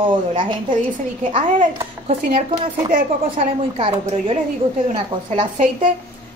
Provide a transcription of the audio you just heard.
La gente dice que ay, cocinar con aceite de coco sale muy caro, pero yo les digo a ustedes una cosa, el aceite